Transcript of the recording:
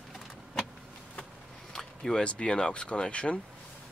USB and aux connection.